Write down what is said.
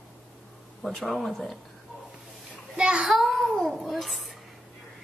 What's wrong with it? The holes.